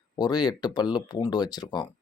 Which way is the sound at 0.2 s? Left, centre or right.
Centre.